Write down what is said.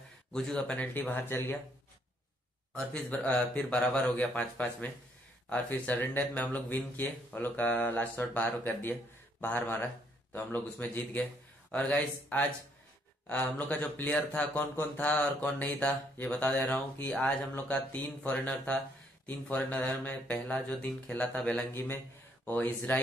गुजू का पेनल्टी बाहर चल गया और फिर बराबर हो गया 5-5 में। और फिर सडन डेथ में हम लोग विन किए, वो लोग का लास्ट शॉट बाहर कर दिया, बाहर मारा, तो हम लोग उसमें जीत गए। और गाइस आज हम लोग का जो प्लेयर था कौन कौन था और कौन नहीं था ये बता दे रहा हूँ कि आज हम लोग का 3 फॉरेनर था। 3 फॉरेनर में पहला जो दिन खेला था बेलंगी में वो इजराइल।